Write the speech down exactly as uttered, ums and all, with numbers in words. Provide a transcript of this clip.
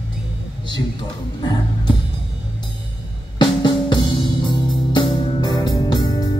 Simtorun.